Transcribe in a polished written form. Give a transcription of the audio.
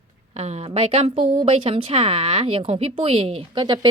ใบก้ามปูใบฉำฉาอย่างของพี่ปุ้ยก็จะเป็น